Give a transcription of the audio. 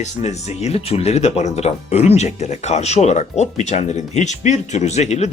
Zehirli türleri de barındıran örümceklere karşı olarak ot biçenlerin hiçbir türü zehirli.